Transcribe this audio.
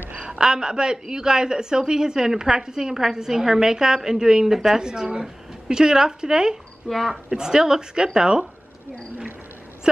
But you guys, Sophie has been practicing and practicing her makeup and doing the best. You took it off today? Yeah. It still looks good though. Yeah, I know.